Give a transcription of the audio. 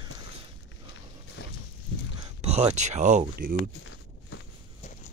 Pacho, dude.